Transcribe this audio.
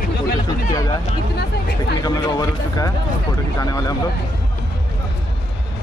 Photo shoot किया जाए। Picnic हम लोग का ओवर हो चुका है, फोटो खिंचाने वाले हम लोग।